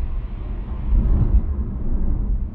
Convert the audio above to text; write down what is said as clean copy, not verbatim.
(no speech)